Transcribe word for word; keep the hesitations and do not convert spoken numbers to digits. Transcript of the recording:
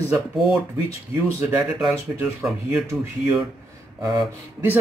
Is a port which gives the data transmitters from here to here. Uh, these are